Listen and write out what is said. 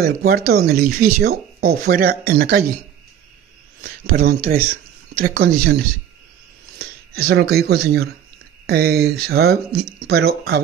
Del cuarto, en el edificio o fuera en la calle. Perdón, tres condiciones. Eso es lo que dijo el Señor. Pero